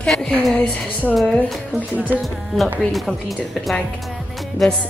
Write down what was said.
Okay guys, so completed, not really completed, but like this